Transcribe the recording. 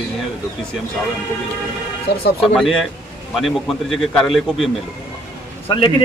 Deputy CM साहब हैं, उनको भी लिखेंगे। सर सबसे माननीय मुख्यमंत्री जी के कार्यालय को भी मैं लिखूंगा। सर लेकिन।